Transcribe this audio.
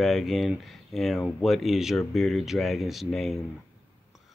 Dragon, and what is your bearded dragon's name?